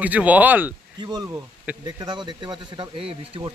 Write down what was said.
কিছু বল। কি বলবো, দেখতে থাকো, দেখতে পাচ্ছ সেটা এই বৃষ্টি পড়ছে।